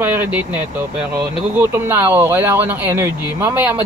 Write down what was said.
Expiry date nito, pero nagugutom na ako, kailangan ko ng energy. Mamaya.